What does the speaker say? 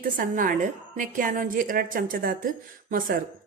ಸಣ್ಣ ಆಂಡ್ ನೆಕ್ಕೆ ಒಂಜಿ 2 ಚಮಚದಾತ್ ಮೊಸರು.